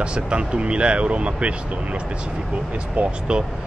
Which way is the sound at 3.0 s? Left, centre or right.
Right.